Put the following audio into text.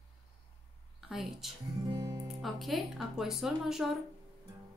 Aici. Ok, apoi sol major.